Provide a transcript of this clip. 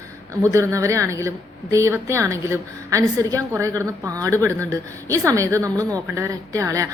മുതിർന്നവരെ ആണെങ്കിലും ദൈവത്തെ ആണെങ്കിലും അനുസരിക്കാൻ കുറേ കിടന്ന് പാടുപെടുന്നുണ്ട്. ഈ സമയത്ത് നമ്മൾ നോക്കേണ്ട ഒരൊറ്റ ആളെയാണ്.